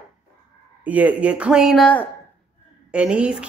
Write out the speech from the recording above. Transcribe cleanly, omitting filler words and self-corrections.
Your cleaner and these